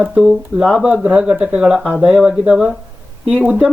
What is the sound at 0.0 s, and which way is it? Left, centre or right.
Speech, centre.